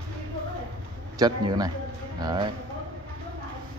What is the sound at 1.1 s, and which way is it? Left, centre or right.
Speech, centre.